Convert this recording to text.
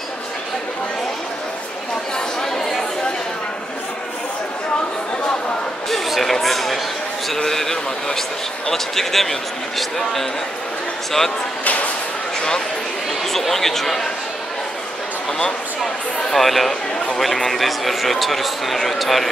Güzel haberi ver. Güzel haberi veriyorum arkadaşlar. Alaçatı'ya gidemiyoruz bu gidişle. Yani saat şu an 9'u 10 geçiyor. Ama hala havalimanındayız ve rötar üstüne rötar.